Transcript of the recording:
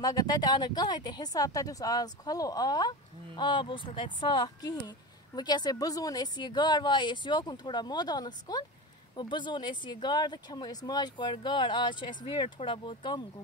مگر تَتہِ آو نہٕ کٕہٕنۍ تہِ حِساب، تَتہِ اوس آز کھۄلو آب، آب اوس نہٕ تَتہِ صاف کِہیٖنۍ۔ وۄنۍ کیٛاہ سا بُزون أسۍ یہِ گاڈ، وۄنۍ آیہِ أسۍ یوکُن تھوڑا مٲدانَس کُن۔ وۄنۍ بُزون أسۍ یہِ گاڈ تہٕ کھٮ۪مو أسۍ ماجہِ کورِ گاڈ۔ آز چھِ اَسہِ ویٹ تھوڑا بہت کَم گوٚمُت۔